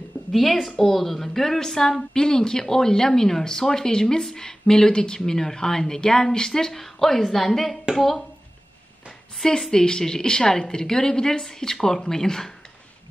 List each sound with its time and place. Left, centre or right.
0.3 s a woman's voice: centre
9.4 s a woman's voice: centre